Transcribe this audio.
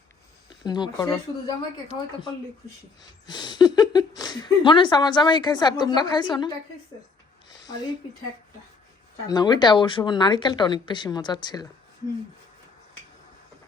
No করো। সে শুধু জামাইকে খাওয়াইতে পারলে খুশি। মনে হচ্ছে আমার জামাই খাইছে আর তোমরা খাইছো না। তিনটা খাইছে আর এই পিঠা একটা। না, ওইটা অবশ্য নারিকেলটা অনেক বেশি মজার ছিল। হুম।